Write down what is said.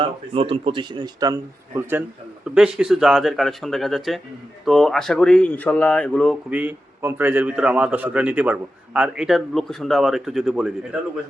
নতুন প্রতিষ্ঠান খুলছেন, তো বেশ কিছু জাহাজের কালেকশন দেখা যাচ্ছে। তো আশা করি ইনশাল্লাহ এগুলো খুবই কম প্রাইজের ভিতরে আমার দর্শকরা নিতে পারবো। আর এটার লোকেশনটা আবার একটু যদি বলে দিতেন। এটা লোকেশন।